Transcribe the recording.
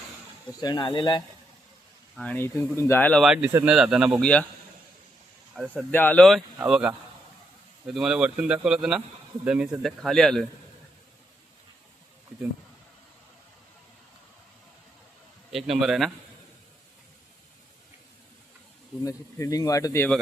तो क्षण आलेला आहे आणि इथून कुठून जायला वाट दिसत नाही जाताना, बघूया. आता सध्या आलोय, हा बघा, मी तुम्हाला वरतून दाखवलं होतं ना, सध्या मी खाली आलोय इथून. एक नंबर आहे ना, पूर्ण अशी थ्रिलिंग वाट होती हे बघा.